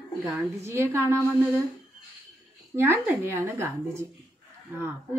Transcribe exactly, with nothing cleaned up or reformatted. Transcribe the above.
ഗാന്ധിജിയെ കാണാൻ വന്നത്? ഞാൻ തന്നെയാണ് ഗാന്ധിജി. ആ, അപ്പൊ.